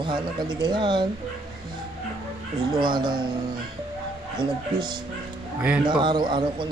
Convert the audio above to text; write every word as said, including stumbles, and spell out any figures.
Ng kaligayahan, yung luha ng hinagpis na Ayan po. Araw-araw ko.